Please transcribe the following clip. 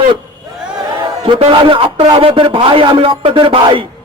সুতরাং আপনারা আমাদের ভাই, আমি আপনাদের ভাই।